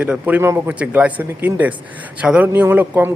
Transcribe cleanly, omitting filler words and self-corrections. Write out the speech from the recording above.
এটার পরিমাপক হচ্ছে গ্লাইসেমিক ইন্ডেক্স। সাধারণ নিয়ম হলো কম।